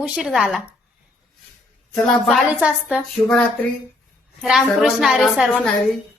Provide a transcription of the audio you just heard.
उशीर झाला. चला, बाय. चालूच असतं. शुभरात्री. रामकृष्ण हरी सर्वांना. हरी.